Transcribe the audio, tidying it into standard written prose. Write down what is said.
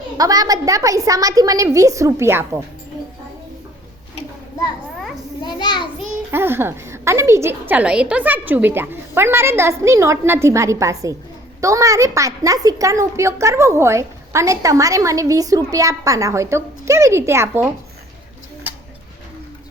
હવે આ બધા પૈસામાંથી મને 20 રૂપિયા આપો. હા, અને બીજી, ચલો, એ તો સાચું બેટા, પણ મારે 10ની નોટ નથી મારી પાસે, તો મારે 5ના સિક્કાનો ઉપયોગ કરવો હોય અને તમારે મને 20 રૂપિયા આપવાના હોય તો કેવી રીતે આપો?